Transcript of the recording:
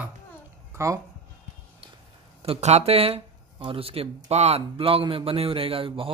खाओ। तो खाते हैं और उसके बाद ब्लॉग में बने हुए रहेगा। अभी बहुत।